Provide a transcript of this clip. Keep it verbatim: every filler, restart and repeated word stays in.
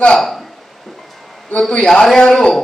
ಇವತ್ತು ಯಾರ್ಯಾರು.